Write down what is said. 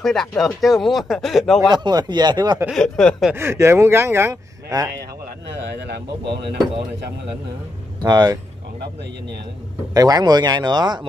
Mới đặt được chứ muốn đâu phải mà về quá. Về muốn gắn gắn. À. Không có lãnh nữa rồi, làm 4 bộ này 5 bộ này xong mới lãnh nữa. Rồi. Còn đóng đi trên nhà nữa. Thì khoảng 10 ngày nữa.